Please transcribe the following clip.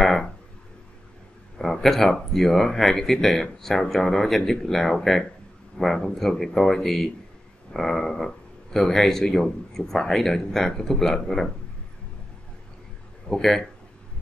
Kết hợp giữa hai cái phím này sao cho nó nhanh nhất là ok. Và thông thường thì tôi thì thường hay sử dụng chuột phải để chúng ta kết thúc lệnh đó nào. Ok.